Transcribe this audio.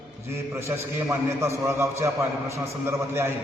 जी प्रशासकीय मान्यता 16 गावच्या पाणी प्रश्नासंदर्भातली आहे.